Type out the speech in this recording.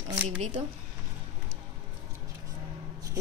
Un librito.